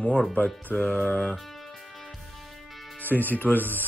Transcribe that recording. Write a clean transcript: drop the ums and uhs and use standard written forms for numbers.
More, but since it was